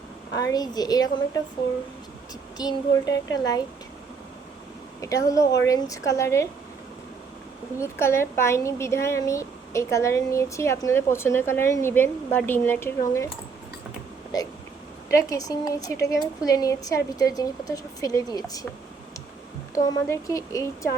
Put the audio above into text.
আর এই যে এরকম একটা 3 ভোল্টের একটা লাইট, এটা হলো অরেঞ্জ কালারের, হলুদ কালার পাইনি বিধায় আমি এই কালারের নিয়েছি। আপনাদের পছন্দের কালারে নেবেন বা ডিম লাইটের রঙের। একটা কেসিং নিয়েছি, এটাকে আমি খুলে নিয়েছি আর ভিতরের জিনিসপত্র সব ফেলে দিয়েছি। তো আমাদেরকে এই চার